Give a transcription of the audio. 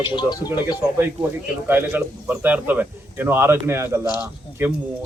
ಹಸುಗಳಿಗೆ ಸ್ವಾಭಾವಿಕವಾಗಿ ಕೆಲವು ಕಾಯಿಲೆಗಳು ಬರ್ತಾ ಇರ್ತವೆ. ಏನೋ ಆರೋಗ್ಯ ಆಗಲ್ಲ, ಕೆಮ್ಮು.